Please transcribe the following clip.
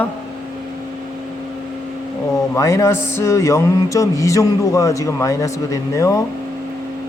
마이너스 0.2 정도가 지금 마이너스가 됐네요.